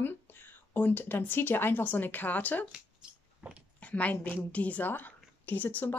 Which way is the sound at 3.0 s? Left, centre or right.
Centre.